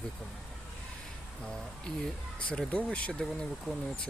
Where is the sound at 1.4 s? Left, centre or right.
Centre.